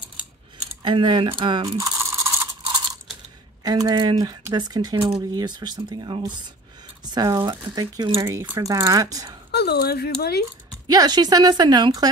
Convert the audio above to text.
And then this container will be used for something else. So thank you, Mary, for that. Hello, everybody. Yeah, she sent us a gnome clip.